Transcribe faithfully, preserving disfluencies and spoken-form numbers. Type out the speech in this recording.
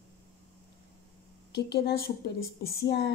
Que queda súper especial.